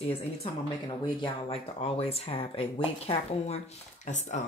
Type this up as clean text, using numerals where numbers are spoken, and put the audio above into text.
Is anytime I'm making a wig, y'all, I like to always have a wig cap on, a